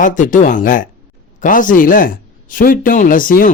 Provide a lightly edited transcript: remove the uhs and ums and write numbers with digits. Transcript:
பார்த்துட்டு வாங்க. காசியில் ஸ்வீட்டும் லஸ்ஸியும்.